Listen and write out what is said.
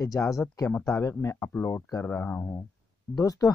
इजाज़त के मुताबिक मैं अपलोड कर रहा हूँ। दोस्तों।